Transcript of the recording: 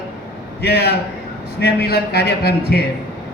જે સ્નેહ મિલન કાર્યક્રમ છે.